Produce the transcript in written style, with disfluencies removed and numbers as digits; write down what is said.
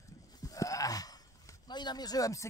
No i namierzyłem.